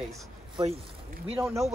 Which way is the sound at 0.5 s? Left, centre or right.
Right.